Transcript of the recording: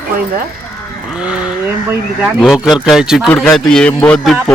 పోయిందా? ఏం పోయింది కానీ. గోకరకాయ చిక్కుడుకాయ అయితే ఏం పోద్ది?